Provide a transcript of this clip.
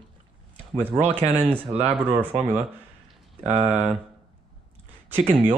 With Royal Canin's Labrador formula, chicken meal.